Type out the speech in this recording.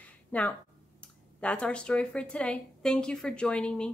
Now, that's our story for today. Thank you for joining me.